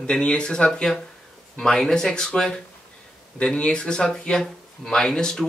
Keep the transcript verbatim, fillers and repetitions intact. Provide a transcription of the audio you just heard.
Then ये इसके साथ किया minus x square, then ये इसके साथ किया minus two.